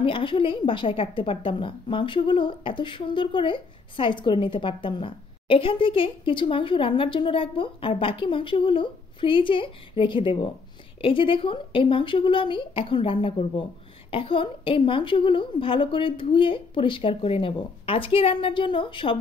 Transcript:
আমি আসলেই বাসায় কাটতে পারতাম না, মাংসগুলো এত সুন্দর করে সাইজ করে নিতে পারতাম না। এখান থেকে কিছু মাংস রান্নার জন্য রাখবো আর বাকি মাংসগুলো ফ্রিজে রেখে দেব। এই যে দেখুন, এই মাংসগুলো আমি এখন রান্না করব। এখন এই মাংসগুলো ভালো করে ধুয়ে পরিষ্কার করে নেব। আজকে রান্নার জন্য সব।